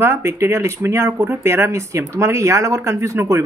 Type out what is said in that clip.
Bacteria লেছমেনিয়া আৰু ক'ত হয়? পেৰামিচিয়াম। তোমালোকে ইয়াৰ লগত কনফিউজ নকৰিবা।